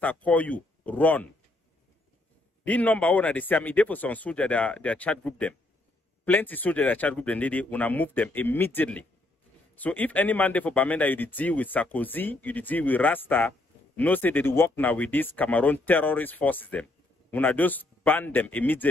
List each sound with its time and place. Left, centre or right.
0.0 s speech: centre
2.6 s speech: centre